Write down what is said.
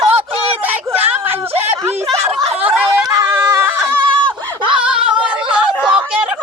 ক্ষতি দেখা মানুষে বিচার করে না। ও আল্লাহ, চোখের।